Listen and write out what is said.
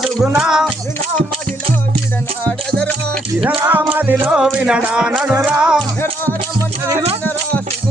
సుగుణ. మదిలో విడనాడదరా. వినరా మదిలో వినడాననురా. రమణ వినరా.